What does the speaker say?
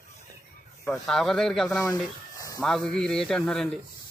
సావుకారు దగ్గరికి వెళ్తున్నామండి, మాకు ఈ రేట్ అంటున్నారండి.